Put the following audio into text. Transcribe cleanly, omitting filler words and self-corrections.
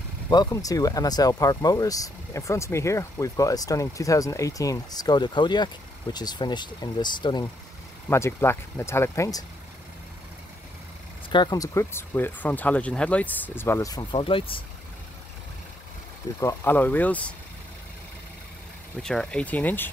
Welcome to MSL Park Motors. In front of me here, we've got a stunning 2018 Skoda Kodiaq, which is finished in this stunning magic black metallic paint. This car comes equipped with front halogen headlights as well as front fog lights. We've got alloy wheels, which are 18 inch.